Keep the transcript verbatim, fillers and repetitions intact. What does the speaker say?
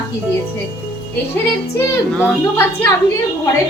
মাখিয়ে দিয়েছে। এসে দেখছি গন্ধ পাচ্ছি আবিরের ঘরে।